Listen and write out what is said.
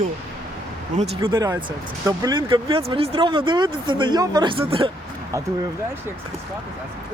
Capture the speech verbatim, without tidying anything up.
Воно тільки ударяється. Та блін, капець, мені стрьомно дивитися, да йопарасоте. А ти уявляєш, як спускатись, а скільки